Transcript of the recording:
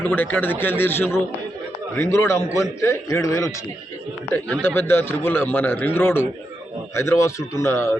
కూడా ఎక్కడ దిక్కేలు తీర్చిండ్రు? Ring road అమ్ముకుంటే 7,000 వచ్చింది. అంటే ఎంత పెద్ద త్రిబుల్ మన రింగ్ రోడ్డు హైదరాబాద్ చుట్టూ ఉన్న.